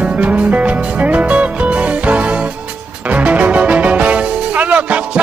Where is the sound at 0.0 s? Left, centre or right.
Right.